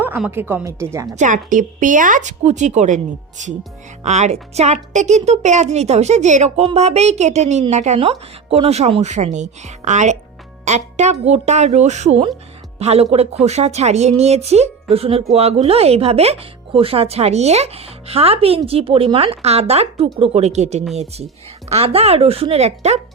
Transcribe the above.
আমাকে কমেন্টে জানাবেন। 4টে পেঁয়াজ কুচি করে নিচ্ছি। আর 4টে কিন্তু পেঁয়াজ নিতে হবে, সে যেরকমভাবেই কেটে নিন না কেন কোনো সমস্যা নেই। আর একটা গোটা রসুন ভালো করে খোসা ছাড়িয়ে নিয়েছি। রসুনের কোয়াগুলো এইভাবে খোসা ছাড়িয়ে হাফ ইঞ্চি পরিমাণ আদা টুকরো করে কেটে নিয়েছি। আদা আর রসুনের একটা